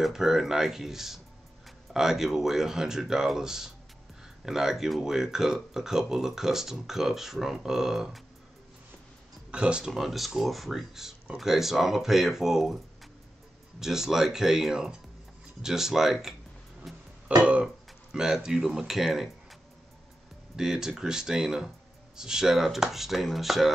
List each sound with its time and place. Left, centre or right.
0.0 s speech: centre
9.5 s speech: right
9.8 s speech: centre
13.7 s speech: centre
16.9 s music: centre
17.4 s speech: right
18.1 s speech: centre
20.5 s speech: centre